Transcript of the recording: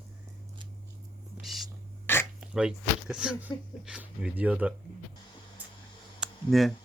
Şşt. Ay dur kız. Videoda. Ne?